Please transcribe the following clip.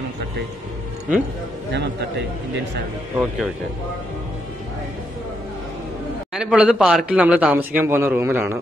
Okay okay. ഞാനിപ്പോൾ ഉള്ളത് പാർക്കിൽ നമ്മൾ താമസിക്കാൻ പോകുന്ന റൂമിലാണ്.